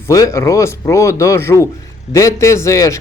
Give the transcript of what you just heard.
В розпродажу. ДТЗ.